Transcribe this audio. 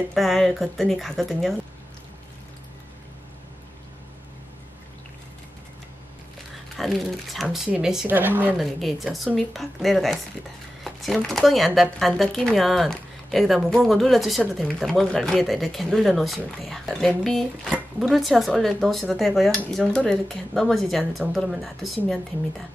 딸 거뜬히 가거든요. 한 잠시 몇 시간 후면은 이게 있죠. 숨이 팍 내려가 있습니다. 지금 뚜껑이 안 닫히면 여기다 무거운 거 눌러 주셔도 됩니다. 뭔가를 위에다 이렇게 눌러 놓으시면 돼요. 냄비 물을 채워서 올려 놓으셔도 되고요. 이 정도로 이렇게 넘어지지 않을 정도로만 놔두시면 됩니다.